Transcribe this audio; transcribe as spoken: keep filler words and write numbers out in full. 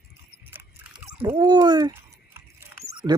โอ้ย